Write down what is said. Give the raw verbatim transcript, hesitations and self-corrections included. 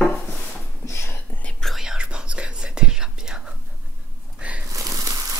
Je n'ai plus rien, je pense que c'est déjà bien.